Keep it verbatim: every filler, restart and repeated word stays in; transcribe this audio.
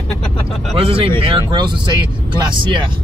What is his name? Bear Grylls would say glacier.